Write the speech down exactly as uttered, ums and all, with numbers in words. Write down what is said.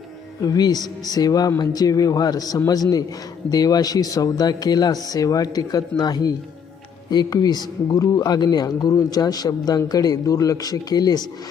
वीस. सेवा म्हणजे व्यवहार समजणे. देवाशी सौदा केल्यास सेवा टिकत नाही. एकवीस. गुरु आज्ञा. गुरूंच्या शब्दांकडे दुर्लक्ष केलेस.